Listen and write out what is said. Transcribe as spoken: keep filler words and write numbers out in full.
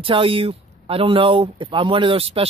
Tell you, I don't know if I'm one of those special.